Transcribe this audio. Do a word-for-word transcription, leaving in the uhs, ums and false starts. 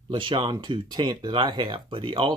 Lishan two tent that I have, but he also